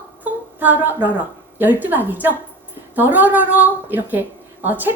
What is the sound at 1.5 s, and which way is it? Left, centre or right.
A woman's voice, right.